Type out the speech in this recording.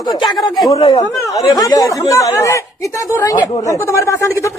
क्या करोगे? दूर रहिए। अरे भैया, ऐसी कोई बात नहीं। इतना दूर रहेंगे, हमको तुम्हारे पास आने की जरूरत।